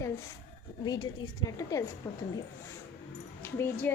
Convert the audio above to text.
Video తీస్తున్నట్టు తెలిసిపోతుంది. Video.